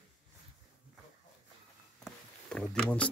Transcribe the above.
Продемонстрирую.